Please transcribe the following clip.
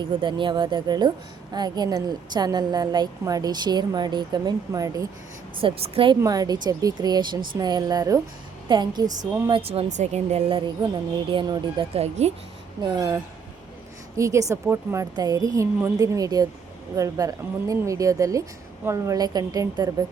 ಧನ್ಯವಾದಗಳು. ಹಾಗೆ ನನ್ನ ಚಾನಲ್ನ ಲೈಕ್ ಮಾಡಿ, ಶೇರ್ ಮಾಡಿ, ಕಮೆಂಟ್ ಮಾಡಿ, ಸಬ್ಸ್ಕ್ರೈಬ್ ಮಾಡಿ ಚಬ್ಬಿ ಕ್ರಿಯೇಷನ್ಸ್ನ ಎಲ್ಲರೂ. Thank you so much once again ಎಲ್ಲರಿಗೂ ನನ್ನ ವಿಡಿಯೋ ನೋಡಿದ್ದಕ್ಕಾಗಿ. ಹೀಗೆ ಸಪೋರ್ಟ್ ಮಾಡ್ತಾಯಿರಿ. ಇನ್ನು ಮುಂದಿನ ವೀಡಿಯೋದಲ್ಲಿ ಒಳ್ಳೊಳ್ಳೆ ಕಂಟೆಂಟ್ ತರಬೇಕು.